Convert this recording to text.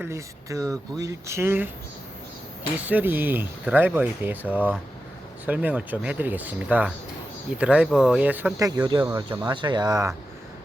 리스트 917 D3 드라이버에 대해서 설명을 좀 해드리겠습니다. 이 드라이버의 선택 요령을 좀 아셔야